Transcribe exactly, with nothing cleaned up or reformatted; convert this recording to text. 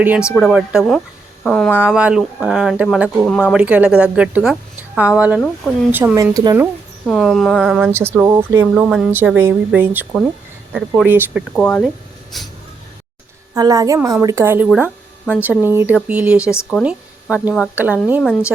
Ingredients కూడా పట్టవు. ఆవాలు అంటే మనకు మామిడికాయలకు తగ్గట్టుగా ఆవాలను, కొంచెం మెంతులను మంచిగా స్లో ఫ్లేమ్లో మంచిగా వేయి వేయించుకొని అది పొడి చేసి పెట్టుకోవాలి. అలాగే మామిడికాయలు కూడా మంచిగా నీట్గా పీల్ చేసేసుకొని వాటిని వక్కలన్నీ మంచిగా.